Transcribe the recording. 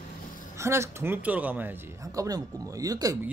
하나씩 독립적으로 감아야지. 한꺼번에 묶고 뭐 이렇게.